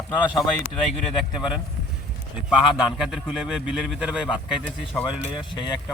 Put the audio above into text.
আপনারা সবাই ট্রাই করে দেখতে পারেন। এই পাহা ধান খাতের খুলে বিলের ভিতরে ভাই ভাত খাইতেছি সবাই লইয়া, সেই একটা।